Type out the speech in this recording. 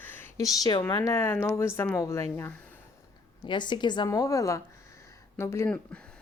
І ще у мене нове замовлення. Я стільки замовила, ну, блін.